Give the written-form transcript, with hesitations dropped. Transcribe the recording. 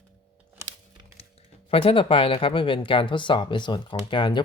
ฟังก์ชันต่อไปนะครับมันเป็นการทดสอบในส่วนของการยก